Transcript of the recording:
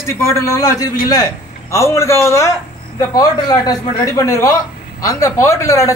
Power டில்லர்லாம் வச்சிருப்பீங்கல்ல, அவங்களுக்காக தான் இந்த power tiller attachment ready பண்ணிருக்கோம். அந்த பவர் டில்லர்.